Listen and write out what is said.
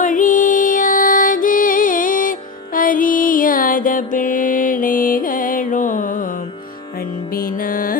ஒழியாது அறியாத பிள்ளைகளோம் அன்பினால்.